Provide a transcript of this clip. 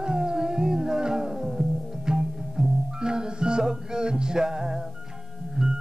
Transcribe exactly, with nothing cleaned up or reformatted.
Love. Love is so good, child.